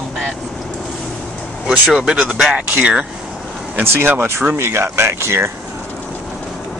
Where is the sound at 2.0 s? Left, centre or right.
Centre.